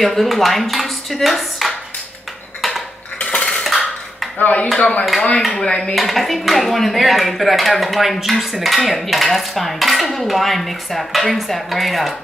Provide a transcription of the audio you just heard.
A little lime juice to this. Oh, I used all my lime when I made I think we have one in the back. Marinade, but I have lime juice in a can. Yeah, that's fine. Just a little lime brings that right up.